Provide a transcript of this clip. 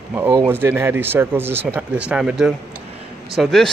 My old ones didn't have these circles. This time it do. So this